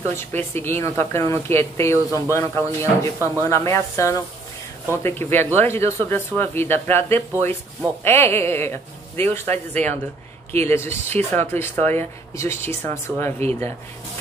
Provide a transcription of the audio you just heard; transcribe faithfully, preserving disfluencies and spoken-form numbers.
Estão te perseguindo, tocando no que é teu, zombando, caluniando, difamando, ameaçando, vão ter que ver a glória de Deus sobre a sua vida para depois morrer. Deus está dizendo que Ele é justiça na tua história e justiça na sua vida.